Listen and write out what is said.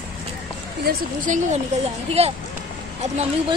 इधर से घुसेंगे तो निकल जाएंगे, ठीक है। आज मम्मी को।